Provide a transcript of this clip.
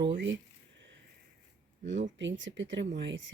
Ну, в принципі, тримається.